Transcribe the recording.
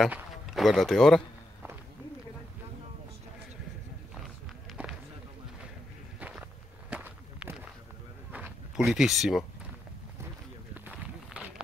Guardate ora. Pulitissimo.